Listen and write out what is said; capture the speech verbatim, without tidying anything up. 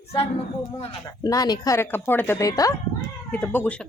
सांग नको मोनाला. नाणी खरे का फोडतात इथं इथं बघू शकता.